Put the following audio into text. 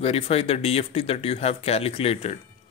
Verify the DFT that you have calculated.